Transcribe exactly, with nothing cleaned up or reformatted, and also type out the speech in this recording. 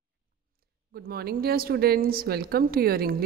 Good morning, dear students. Welcome to your English.